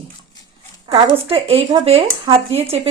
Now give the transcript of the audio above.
কাগজটা এইভাবে হাত দিয়ে চেপে।